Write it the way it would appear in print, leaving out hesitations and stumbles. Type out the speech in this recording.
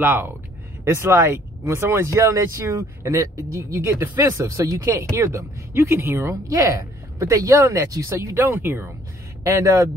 Loud. It's like when someone's yelling at you and you get defensive, so you can't hear them. You can hear them, yeah, but they're yelling at you, so you don't hear them. And